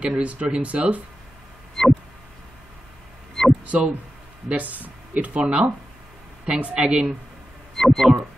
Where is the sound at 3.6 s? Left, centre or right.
Right.